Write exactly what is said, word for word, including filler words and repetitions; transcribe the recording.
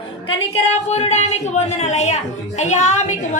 కనికరాపూరుడా, మీకు వందనాలయ్యా. అయ్యా, మీకు.